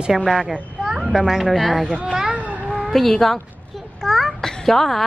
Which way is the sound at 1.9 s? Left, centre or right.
Right.